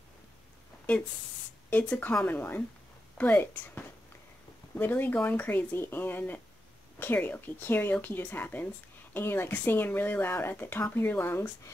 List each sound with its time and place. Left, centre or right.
1.7 s speech: left